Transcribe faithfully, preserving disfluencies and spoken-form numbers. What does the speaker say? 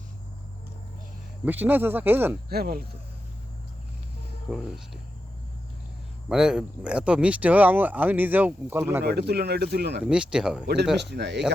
মিষ্টি না চাচা, খেয়েছেন? হ্যাঁ, ভালো তো। খুবই মিষ্টি, মানে এত মিষ্টি হবে আমি আমি নিজেও কল্পনা করি। ওটা তুলো না, ওটা তুলো না। মিষ্টি হবে, কিন্তু ওটা মিষ্টি না। এই।